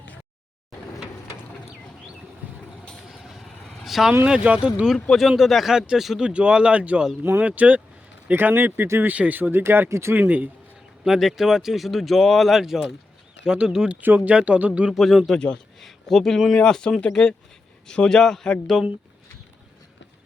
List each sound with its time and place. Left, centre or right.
2.4 s vehicle: right
3.1 s vehicle: centre
4.3 s speech: centre
4.9 s speech: centre; by 10.2 s right
10.2 s speech: right
11.0 s speech: centre
14.9 s a man's voice: centre